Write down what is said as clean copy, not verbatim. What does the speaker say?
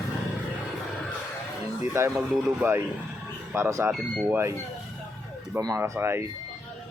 Hindi tayo maglulubay para sa ating buhay. Di ba mga kasakay?